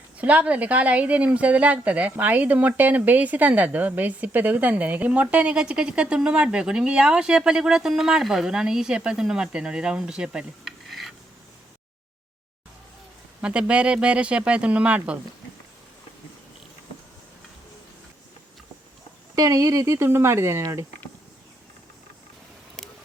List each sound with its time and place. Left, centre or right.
0.2 s speech: centre
13.4 s speech: centre
19.4 s speech: right